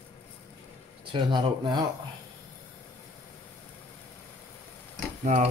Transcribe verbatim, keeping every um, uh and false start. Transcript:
Turn that up now. Now